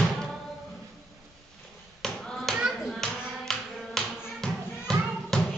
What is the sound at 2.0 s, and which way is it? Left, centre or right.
Tap, centre.